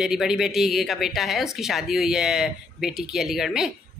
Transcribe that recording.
मेरी बड़ी बेटी का बेटा है, उसकी शादी हुई है बेटी की अलीगढ़ में।